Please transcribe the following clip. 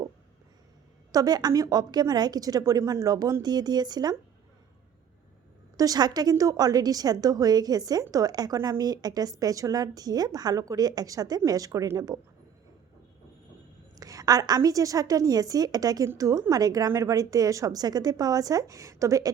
তবে আমি অফ ক্যামেরায় কিছুটা পরিমাণ লবণ দিয়ে দিয়েছিলাম। তো শাকটা কিন্তু অলরেডি সেদ্ধ হয়ে গেছে। তো এখন আমি একটা স্প্যাচুলার দিয়ে ভালো করে একসাথে ম্যাশ করে নেব। আর আমি যে শাকটা নিয়েছি এটা কিন্তু মানে গ্রামের বাড়িতে সব জায়গাতে পাওয়া যায়, তবে।